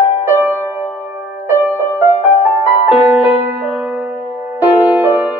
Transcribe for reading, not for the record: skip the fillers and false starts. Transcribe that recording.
(no speech)